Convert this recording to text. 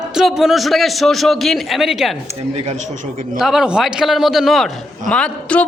মাত্র 1500 টাকায় শৌখিন আমেরিকান। আমেরিকান শোষকের। তা আবার হোয়াইট কালারের মধ্যে নর, মাত্র।